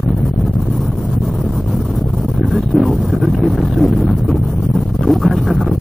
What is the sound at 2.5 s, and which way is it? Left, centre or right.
Vehicle, centre.